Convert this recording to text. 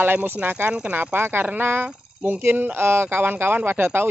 Musnahkan kenapa? Karena mungkin kawan-kawan pada tahu.